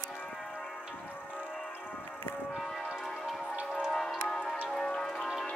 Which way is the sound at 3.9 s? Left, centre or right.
Centre.